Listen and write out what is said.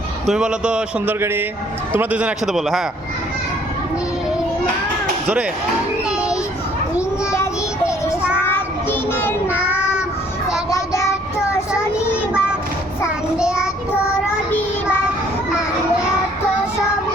তুমি বলো তো সুন্দর করে, তোমরা দুজন একসাথে বলো। হ্যাঁ, জোরে। ইংরেজিতে 7 দিনের নাম। স্যাটারডে অর্থ শনিবার, সানডে অর্থ রবিবার, মানডে অর্থ।